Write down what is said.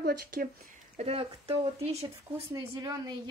Яблочки. Это кто вот ищет вкусные зеленые.